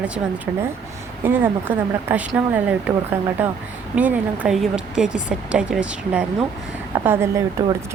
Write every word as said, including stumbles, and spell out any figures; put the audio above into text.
തിളച്ച് വന്നിട്ടുണ്ട്. ഇനി നമുക്ക് നമ്മുടെ കഷ്ണങ്ങളെല്ലാം ഇട്ട് കൊടുക്കാം കേട്ടോ. മീനെല്ലാം കഴുകി വൃത്തിയാക്കി സെറ്റാക്കി വെച്ചിട്ടുണ്ടായിരുന്നു. അപ്പോൾ അതെല്ലാം ഇട്ട് കൊടുത്തിട്ടുണ്ട്.